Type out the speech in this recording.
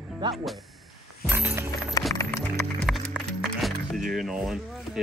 That way. Did you hear Nolan?